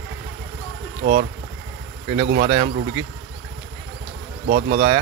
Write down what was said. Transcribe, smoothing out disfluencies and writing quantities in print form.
और इन्हें घुमा रहे हैं हम रुड़की, बहुत मज़ा आया।